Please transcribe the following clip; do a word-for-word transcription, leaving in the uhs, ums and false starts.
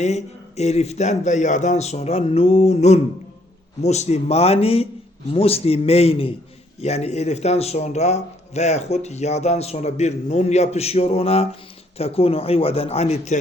Elif'ten ve ya'dan sonra nunun. Muslimani, muslimeyni. Yani eliften sonra veyahut ya'dan sonra bir nun yapışıyor ona. Tekunu ivaden anit.